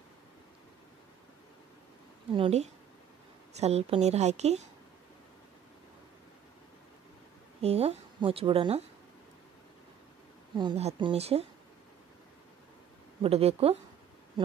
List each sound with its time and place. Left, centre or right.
2.3 s speech: centre
7.6 s speech: centre
10.5 s speech: centre
13.2 s speech: centre